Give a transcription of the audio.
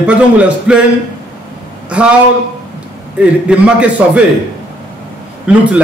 The person will explain how the market survey looked like.